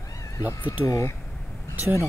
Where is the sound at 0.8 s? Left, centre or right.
Left.